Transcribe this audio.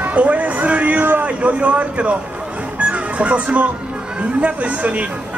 応援する理由はいろいろあるけど、今年もみんなと一緒に。